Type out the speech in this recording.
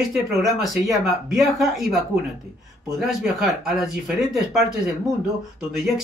Este programa se llama Viaja y Vacúnate. Podrás viajar a las diferentes partes del mundo donde ya